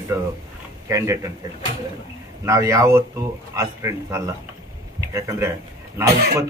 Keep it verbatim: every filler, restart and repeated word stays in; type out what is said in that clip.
Candidate ಅಂತ ಹೇಳ್ತಾರೆ. ನಾವು ಯಾವತ್ತೂ ಆಸ್ಪಿರೆಂಟ್ಸ್ ಅಲ್ಲ. ಯಾಕಂದರೆ ನಾವು ಇಪ್ಪತ್ತು.